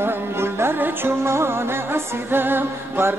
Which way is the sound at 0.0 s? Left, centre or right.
Right.